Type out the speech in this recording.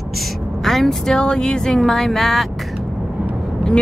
I'm still using my MAC.